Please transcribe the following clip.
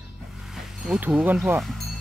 โอ้ ถูกันพ่อ